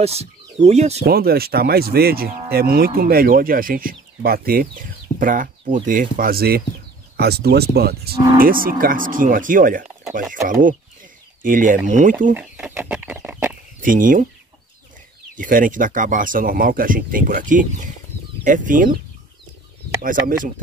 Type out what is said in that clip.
Cuias. Quando ela está mais verde, é muito melhor de a gente bater para poder fazer as duas bandas. Esse casquinho aqui, olha, como a gente falou, ele é muito fininho, diferente da cabaça normal que a gente tem por aqui. É fino, mas ao mesmo